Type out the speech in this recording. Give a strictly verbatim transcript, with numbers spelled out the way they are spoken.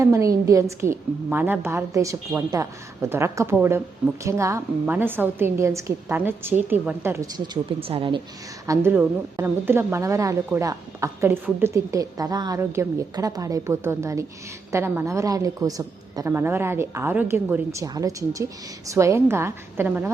మన ఇండియన్స్కి మన భారతదేశపు వంట దొరక్కపోవడం, ముఖ్యంగా మన సౌత్ ఇండియన్స్కి తన చేతి వంట రుచిని చూపించాలని, అందులోనూ తన ముద్దుల మనవరాలు కూడా అక్కడి ఫుడ్ తింటే తన ఆరోగ్యం ఎక్కడ పాడైపోతుందో అని తన మనవరాలి కోసం, తన మనవరాలి ఆరోగ్యం గురించి ఆలోచించి స్వయంగా తన మనవ.